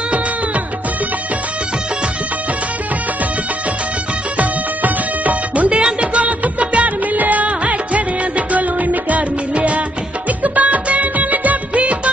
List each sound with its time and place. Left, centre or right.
4.4 s music: right
5.7 s music: right
7.6 s music of bollywood: right
9.6 s music: right
10.4 s music of bollywood: right